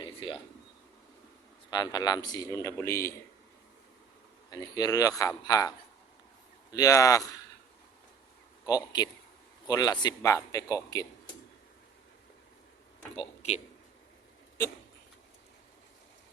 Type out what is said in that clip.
เสือ สะพานพระราม 4 นนทบุรี อันนี้คือเรือข้ามฟาก เรือ เกาะเกร็ดคนละ10 บาทไปเกาะเกร็ด เกาะเกร็ด อึ๊บ